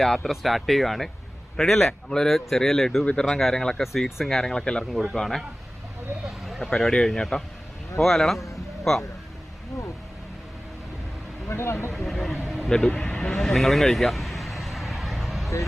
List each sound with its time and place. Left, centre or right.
0.0 s speech: centre
6.2 s a sound: centre
6.7 s speech: centre
11.4 s speech: left
11.9 s speech: centre
12.5 s a sound: centre
12.7 s vehicle: centre